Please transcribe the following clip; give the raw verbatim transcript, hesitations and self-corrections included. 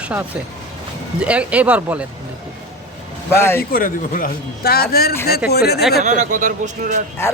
আছে যে এ- এবার বলেন দেখি। ভাই কি করে দিব? তাদের যে কইরে এক এক করে- এক এক না, কথার প্রশ্নটা।